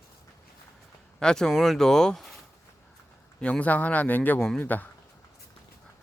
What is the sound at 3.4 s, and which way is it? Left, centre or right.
Speech, centre.